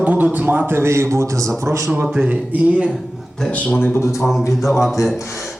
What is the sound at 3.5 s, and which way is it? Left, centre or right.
Speech, left.